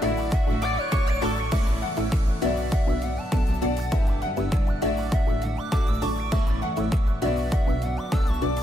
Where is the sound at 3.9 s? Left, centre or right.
Centre.